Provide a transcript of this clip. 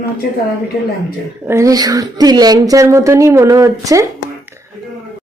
হচ্ছে তারাপীঠের ল্যাংচা। মানে সত্যি ল্যাংচার মতনই মনে হচ্ছে।